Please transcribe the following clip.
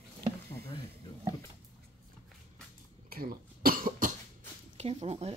What's my rag doing? Came up. Careful, don't let it.